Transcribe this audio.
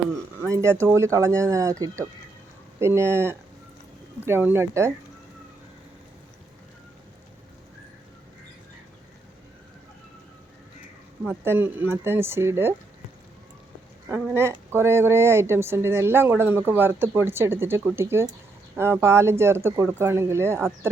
അതിന്റെ തോല് കളഞ്ഞ കിട്ടും. പിന്നെ ഗ്രൗണ്ട് നട്ട്, മത്തൻ സീഡ്, അങ്ങനെ കുറേ കുറേ ഐറ്റംസ് ഉണ്ട്. ഇതെല്ലാം കൂടെ നമുക്ക് വറുത്ത് പൊടിച്ചെടുത്തിട്ട് കുട്ടിക്ക് പാലും ചേർത്ത് കൊടുക്കുകയാണെങ്കിൽ അത്ര.